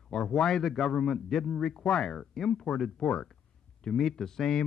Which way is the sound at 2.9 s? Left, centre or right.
Centre.